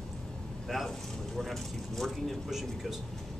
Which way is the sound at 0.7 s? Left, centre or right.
Centre.